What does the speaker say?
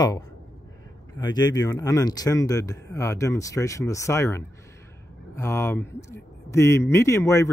Oh, I gave you an unintended demonstration of the siren. The medium wave